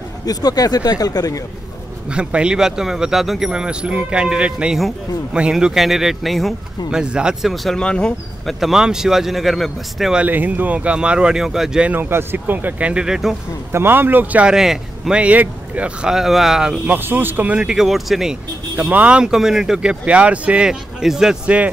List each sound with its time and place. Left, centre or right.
0.2 s speech: left
2.0 s speech: centre
7.5 s speech: centre
8.5 s speech: centre
10.1 s speech: centre
11.9 s speech: right; by 13.4 s centre
13.7 s speech: right
14.5 s speech: centre
16.9 s speech: right
17.6 s speech: centre
18.8 s speech: centre